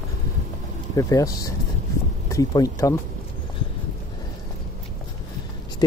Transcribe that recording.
Reverse 3-point turn.